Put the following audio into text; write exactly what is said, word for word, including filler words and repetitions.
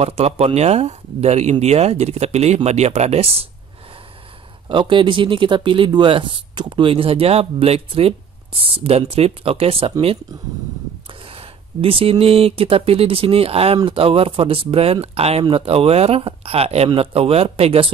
Teleponnya dari India, jadi kita pilih Madhya Pradesh. Oke, di sini kita pilih dua, cukup dua ini saja, Black Trip dan Trip. Oke, submit. Di sini kita pilih di sini I am not aware for this brand, I am not aware, I am not aware, Pegasus.